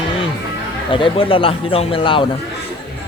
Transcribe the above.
ไปได้เบิดแล้วล่ะพี่น้องแม่นลาวนะ